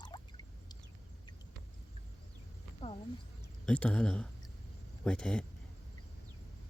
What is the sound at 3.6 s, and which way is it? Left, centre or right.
Speech, centre.